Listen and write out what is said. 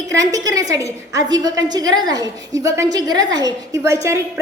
क्रांती करण्यासाठी आज युवकांची गरज आहे. युवकांची गरज आहे ती वैचारिक.